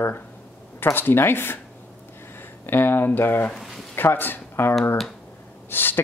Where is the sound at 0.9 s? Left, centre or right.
Left.